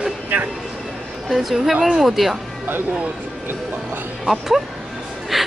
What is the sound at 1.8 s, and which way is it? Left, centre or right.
Speech, centre.